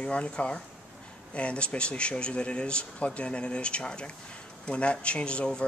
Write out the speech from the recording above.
You're on your car, and this basically shows you that it is plugged in and it is charging. When that changes over